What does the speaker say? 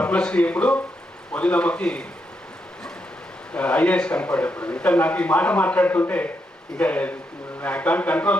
పద్మశ్రీ ఎప్పుడు, వదినమ్మకి ఐఏఎస్ కనపడేప్పుడు. ఇంకా నాకు ఈ మాట మాట్లాడుతుంటే ఇంకా I can't control.